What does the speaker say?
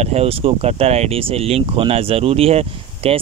है उसको Qatar ID से लिंक होना ज़रूरी है। कैसे?